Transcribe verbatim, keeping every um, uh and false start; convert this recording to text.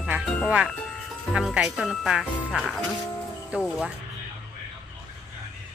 ค่ะ เพราะว่า ทำไก่ต้มน้ำปลาสาม ตัว